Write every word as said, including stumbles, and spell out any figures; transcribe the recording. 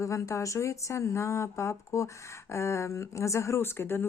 Вивантажується на папку е, загрузки.